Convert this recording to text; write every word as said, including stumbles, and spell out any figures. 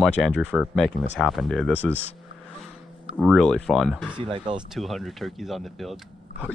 Much, Andrew, for making this happen, dude. This is really fun. You see like those two hundred turkeys on the field?